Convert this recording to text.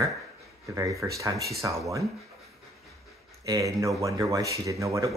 The very first time she saw one. And no wonder why she didn't know what it